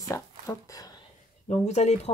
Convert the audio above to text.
Ça, hop. Donc vous allez prendre.